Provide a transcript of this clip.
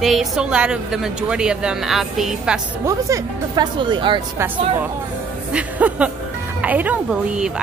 They sold out of the majority of them at the fest. What was it? The Festival of the Arts Festival. I don't believe.